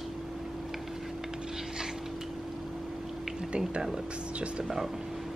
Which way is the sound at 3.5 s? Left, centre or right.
Right.